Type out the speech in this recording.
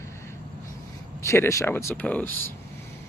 Kiddish, I would suppose.